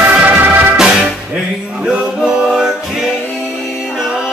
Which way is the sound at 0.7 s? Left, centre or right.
Centre.